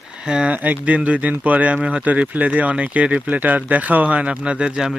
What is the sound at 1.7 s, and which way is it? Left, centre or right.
Speech, centre.